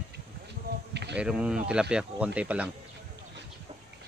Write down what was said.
Mayroong tilapia ko konti pa lang.